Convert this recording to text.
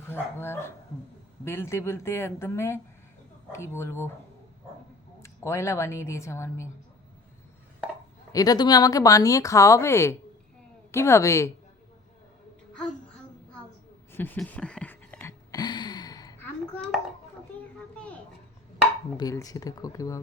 একবার বেলতে বেলতে একদমে কি বলবো, কয়লা বানিয়ে দিয়েছে আমার মেয়ে। এটা তুমি আমাকে বানিয়ে খাওয়াবে কিভাবে? হাম হাম হাম হাম হাম কবে হবে। বেলছে দেখো কিভাবে।